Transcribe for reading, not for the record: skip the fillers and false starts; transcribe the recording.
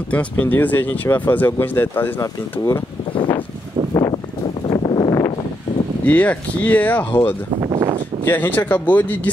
Tem uns pneus e a gente vai fazer alguns detalhes na pintura. E aqui é a roda que a gente acabou de